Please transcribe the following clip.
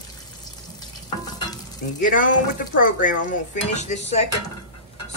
And get on with the program. I'm going to finish this second